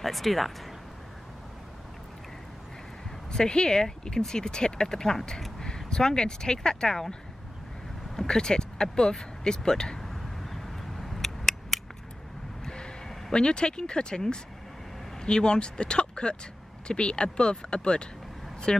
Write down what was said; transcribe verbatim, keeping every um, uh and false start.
Let's do that. So here you can see the tip of the plant. So I'm going to take that down and cut it above this bud. When you're taking cuttings, you want the top cut to be above a bud. So